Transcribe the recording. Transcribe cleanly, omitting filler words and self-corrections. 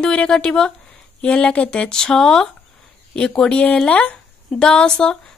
2ରେ କଟିବ। ଇଏ ହେଲା କେତେ? 6। ଇଏ 20 ହେଲା 10।